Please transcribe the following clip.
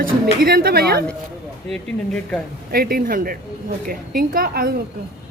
ఇదెంత భయ్యా? 1800 का है। 1800, ఓకే. ఇంకా అది ఒక.